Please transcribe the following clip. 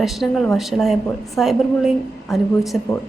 പ്രശ്നങ്ങൾ വഷളായപ്പോൾ, cyber bullying അനുഭവിച്ചപ്പോൾ.